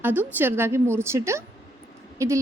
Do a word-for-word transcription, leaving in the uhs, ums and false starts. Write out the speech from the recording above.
അതും ചെറുതാക്കി മുറിച്ചിട്ട് ഇതിൽ.